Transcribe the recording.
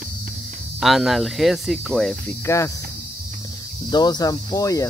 Analgésico eficaz. 2 ampollas.